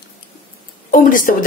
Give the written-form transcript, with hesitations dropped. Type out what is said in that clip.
وبنستودع.